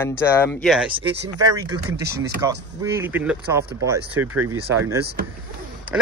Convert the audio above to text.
And yeah, it's in very good condition, this car. It's really been looked after by its two previous owners.